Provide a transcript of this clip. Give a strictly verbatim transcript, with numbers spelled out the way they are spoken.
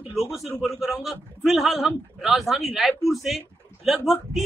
लोगों से रूबरू कराऊंगा। फिलहाल हम राजधानी रायपुर से लगभग।